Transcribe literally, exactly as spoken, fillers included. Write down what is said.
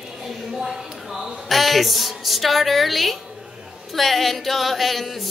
And Uh, kids. Start early, play and don't and.